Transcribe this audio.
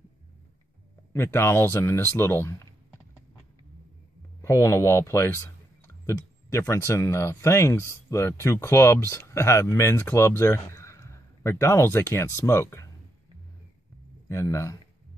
McDonald's and in this little hole in the wall place. The difference in the things, the two clubs, men's clubs there. McDonald's, they can't smoke. And